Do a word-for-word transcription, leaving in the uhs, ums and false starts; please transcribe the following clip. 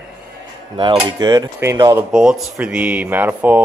And that'll be good. Cleaned all the bolts for the manifold.